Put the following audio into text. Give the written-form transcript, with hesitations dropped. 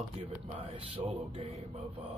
I'll give it my solo game of